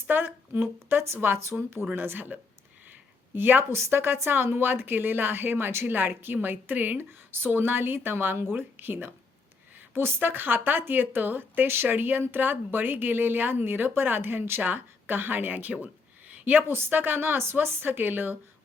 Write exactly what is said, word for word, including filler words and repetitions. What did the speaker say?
पुस्तक नुकतंच वाचून पूर्ण झालं. या पुस्तकाचा अनुवाद केलेला आहे माझी लाडकी मैत्रीण सोनाली नवांगुळ हिनं. पुस्तक हातात येतं ते षडयंत्रात बळी गेलेल्या निरपराध्यांच्या कहाण्या घेऊन. या पुस्तकानं अस्वस्थ केलं.